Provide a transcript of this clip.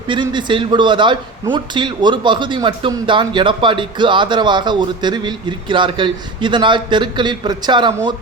பிரிந்து செயல்படுவதால் 100ல் ஒரு பகுதி மட்டும் தான் எடப்பாடிக்கு ஆதரவாக ஒரு தெருவில் இருக்கிறார்கள். இதனால் தெருக்களில் பிரச்சாரமோ.